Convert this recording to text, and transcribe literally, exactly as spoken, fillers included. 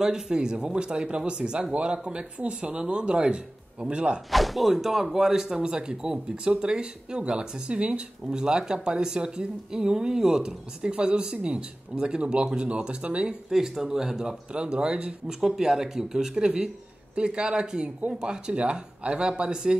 Android fez. Eu vou mostrar aí para vocês agora como é que funciona no Android. Vamos lá. Bom, então agora estamos aqui com o Pixel três e o Galaxy S vinte. Vamos lá, que apareceu aqui em um e em outro. Você tem que fazer o seguinte, vamos aqui no bloco de notas também, testando o AirDrop para Android. Vamos copiar aqui o que eu escrevi, clicar aqui em compartilhar, aí vai aparecer